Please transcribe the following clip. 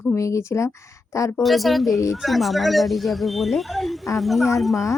ঘুমিয়ে গেছিলাম। তারপরের দিন বেরিয়েছি মামার বাড়ি যাবে বলে, আমি আর মা।